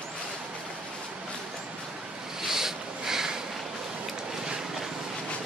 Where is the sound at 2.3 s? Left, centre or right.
Centre.